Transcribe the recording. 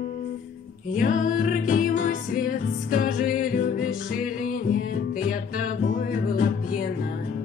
Яркий мой свет, скажи, любишь или нет, я тобой была пьяна.